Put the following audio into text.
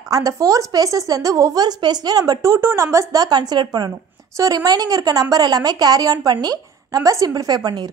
அந்த 4 ஸ்பேசஸ்லேருந்து ஒவ்வொரு ஸ்பேஸ்லையும் நம்ம 2 2 நம்பர்ஸ் தான் கன்சிடர் பண்ணணும். ஸோ ரிமைனிங் இருக்க நம்பர் எல்லாமே கேரி ஆன் பண்ணி நம்ம சிம்பிளிஃபை பண்ணியிருக்கோம்.